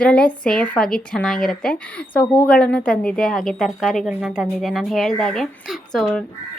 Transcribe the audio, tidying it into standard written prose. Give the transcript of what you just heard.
ಇದರಲ್ಲೇ ಸೇಫಾಗಿ ಚೆನ್ನಾಗಿರುತ್ತೆ. ಸೊ ಹೂಗಳನ್ನು ತಂದಿದ್ದೆ, ಹಾಗೆ ತರಕಾರಿಗಳನ್ನ ತಂದಿದ್ದೆ ನಾನು ಹೇಳ್ದಾಗೆ. ಸೊ.